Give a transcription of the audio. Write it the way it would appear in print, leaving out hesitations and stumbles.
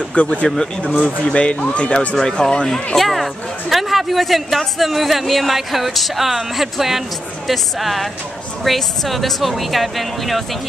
Good with the move you made, and you think that was the right call? And overall? Yeah, I'm happy with it. That's the move that me and my coach had planned this race. So this whole week I've been, thinking.